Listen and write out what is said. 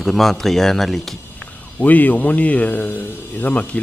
Vraiment entre yaya na leki. Oui, omoni, eza makila.